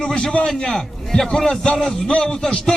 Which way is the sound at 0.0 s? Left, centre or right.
Centre.